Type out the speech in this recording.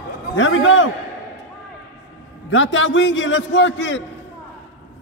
There we go. Got that wing in. Let's work it.